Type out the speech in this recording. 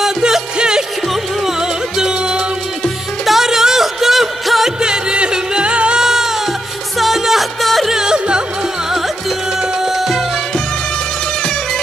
Tek umudum, darıldım kaderime, sana darılamadım.